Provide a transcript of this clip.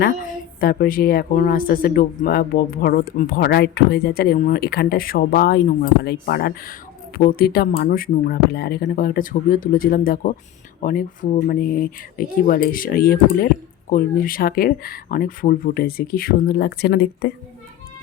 না। তারপরে সেই এখন আস্তে আস্তে ডোবা ভরাট হয়ে যাচ্ছে। আর এখানটায় সবাই নোংরা ফেলায়, এই পাড়ার প্রতিটা মানুষ নোংরা ফেলায়। আর এখানে কয়েকটা ছবিও তুলেছিলাম, দেখো অনেক ফুল, মানে কী বলে ইয়ে ফুলের, কলমি শাকের অনেক ফুল ফুটেছে, কি সুন্দর লাগছে না দেখতে।